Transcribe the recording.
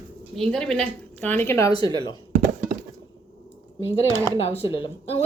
മീൻകറി പിന്നെ കാണിക്കേണ്ട ആവശ്യമില്ലല്ലോ. മീൻകറി കാണിക്കേണ്ട ആവശ്യമില്ലല്ലോ.